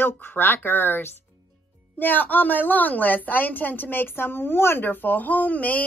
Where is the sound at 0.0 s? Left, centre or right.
Left.